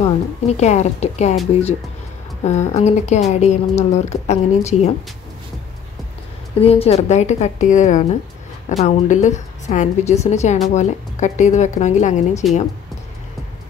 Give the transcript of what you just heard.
ആണ്. ഇനി carrot, cabbage അങ്ങനെയൊക്കെ ആഡ് ചെയ്യണം എന്നുള്ളവർക്ക് അങ്ങനെയും ചെയ്യാം. ഇത് ഞാൻ ചെറുതായിട്ട് കട്ട് ചെയ്തതാണ്. റൗണ്ടിൽ സാൻഡ്വിച്ചസിന് ചെയ്യണ പോലെ കട്ട് ചെയ്ത് വെക്കണമെങ്കിൽ അങ്ങനെയും ചെയ്യാം.